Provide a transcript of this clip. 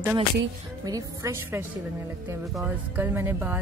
एकदम ऐसी मेरी फ्रेश फ्रेश सी लगने लगते हैं, because कल मैंने बाल।